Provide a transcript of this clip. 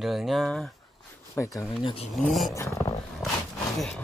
Handle-nya pegangannya gini. Oke.